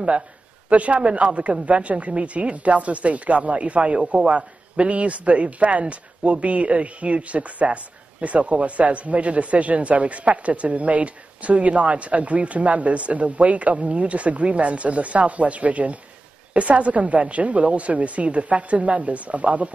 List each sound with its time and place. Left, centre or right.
0.7 s a man's voice: right